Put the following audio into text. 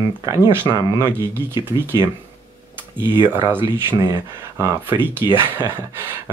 Конечно, многие гики, твики и различные фрики.